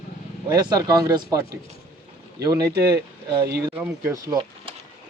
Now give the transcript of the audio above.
YSR Congress party ఎవరినైతే ఈ కేసులో.